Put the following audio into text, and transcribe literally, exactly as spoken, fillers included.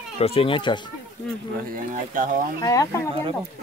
Recién hechas. Recién hechas son. Allá están haciendo.